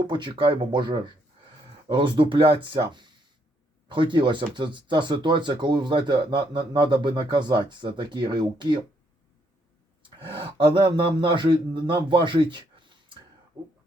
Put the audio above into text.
Почекаємо, може, роздупляться. Хотілося б, це та ситуація, коли, знаєте, надо би наказати за такі ривки. Але нам важить.